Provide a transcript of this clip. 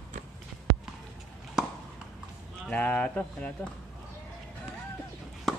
Wala to, wala to.